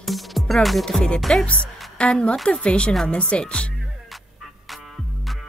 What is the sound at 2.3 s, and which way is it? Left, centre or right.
Speech, centre.